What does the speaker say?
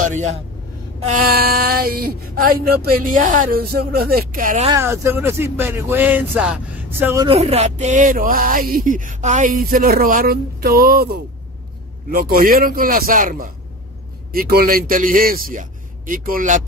Ay, ay, no pelearon, son unos descarados, son unos sinvergüenza, son unos rateros, ay, ay, se los robaron todo. Lo cogieron con las armas y con la inteligencia y con la